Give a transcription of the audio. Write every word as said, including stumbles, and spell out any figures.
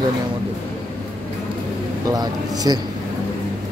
জানি আমাদের লাগছে।